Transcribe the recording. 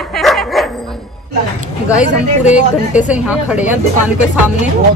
Guys हम पूरे 1 घंटे से यहाँ खड़े हैं दुकान के सामने।